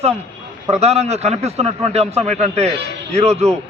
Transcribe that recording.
ప్రధానంగా కనిపిస్తున్నటువంటి అంశం ఏంటంటే ఈరోజు